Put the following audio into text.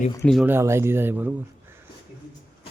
લિફ્ટની જોડે હલાવી દીધા છે, બરોબર.